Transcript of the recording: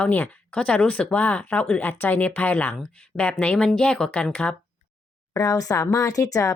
เนี่ยก็จะรู้สึกว่าเราอึดอัดใจในภายหลัง แบบไหนมันแย่กว่ากันครับ เราสามารถที่จะ